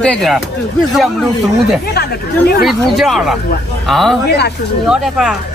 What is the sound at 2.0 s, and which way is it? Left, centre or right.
Speech, left.